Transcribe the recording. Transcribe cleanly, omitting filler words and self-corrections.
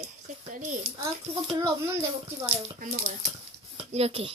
색깔이 아, 그거 별로 없는데 먹지 마요. 안 먹어요. 이렇게.